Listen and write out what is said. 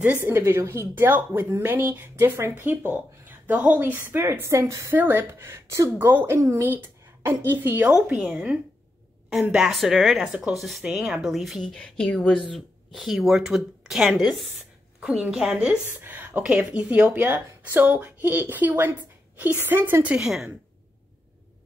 This individual. He dealt with many different people. The Holy Spirit sent Philip to go and meet an Ethiopian ambassador. That's the closest thing. I believe he worked with Candace, Queen Candace, okay, of Ethiopia. So he sent him to him.